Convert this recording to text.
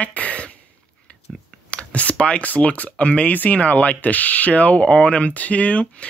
The spikes looks amazing. I like the shell on him too.